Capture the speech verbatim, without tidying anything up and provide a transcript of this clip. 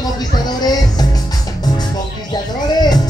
Conquistadores, conquistadores.